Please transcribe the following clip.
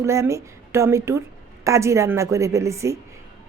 আমি টমেটোর কাজি রান্না করে ফেলেছি।